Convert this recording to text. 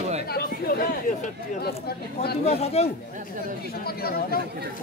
कतिमा सक्यौ?